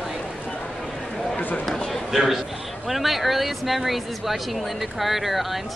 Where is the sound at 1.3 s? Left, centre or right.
Left.